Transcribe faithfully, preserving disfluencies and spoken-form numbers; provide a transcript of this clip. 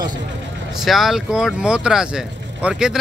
सियालकोट मोतरा से। और कितने?